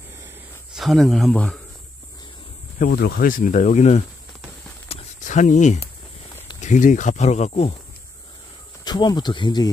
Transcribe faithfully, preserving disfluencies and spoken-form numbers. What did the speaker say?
산행을 한번 해보도록 하겠습니다. 여기는 산이 굉장히 가파라 갖고 초반부터 굉장히.